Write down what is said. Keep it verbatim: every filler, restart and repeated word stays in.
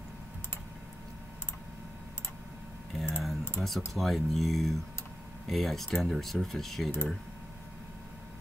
And let's apply a new A I standard surface shader.